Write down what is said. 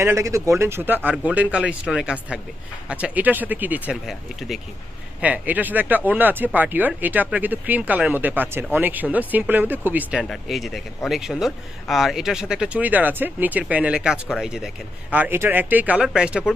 প্যানেলটা কিন্তু গোল্ডেন সুতা আর গোল্ডেন কালার স্টোনের কাজ থাকবে। আচ্ছা, এটার সাথে কি দিচ্ছেন ভাইয়া একটু দেখি। হ্যাঁ, এটার সাথে একটা ওড়না আছে পার্টিওয়ার, এটা আপনারা কিন্তু ক্রিম কালারের মধ্যে পাচ্ছেন, অনেক সুন্দর, সিম্পলের মধ্যে খুবই স্ট্যান্ডার্ড। এই যে দেখেন অনেক সুন্দর। আর এটার সাথে একটা চুড়িদার আছে, নিচের প্যানেলে কাজ করা, এই যে দেখেন। আর এটার একটাই কালার, প্রাইসটা পড়বে।